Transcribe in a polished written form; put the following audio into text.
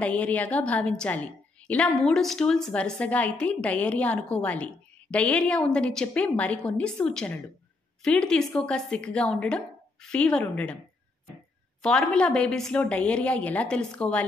డయేరియాగా భావించాలి. ఇలా 3 స్టూల్స్ వరుసగా అయితే డయేరియా అనుకోవాలి. డయేరియా ఉందని చెప్పే మరికొన్ని సూచనలు: ఫీడ్ తీసుకోక సిక్గా ఉండడం, ఫీవర్ ఉండడం. ఫార్ములా బేబీస్లో డయేరియా ఎలా తెలుసుకోవాలి?